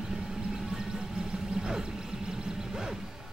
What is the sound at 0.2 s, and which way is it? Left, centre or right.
Music, right.